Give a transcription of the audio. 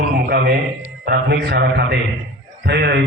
મુકામે પ્રાથમિક શાળા ખાતે થઈ રહી.